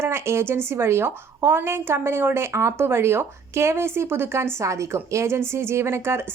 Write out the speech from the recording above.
Agency വഴിയോ online കമ്പനികളുടെ app വഴിയോ KYC പുതുക്കാൻ സാധിക്കും. ഏജൻസി ജീവനക്കാർ.